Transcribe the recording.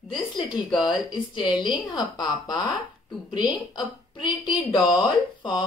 This little girl is telling her papa to bring a pretty doll for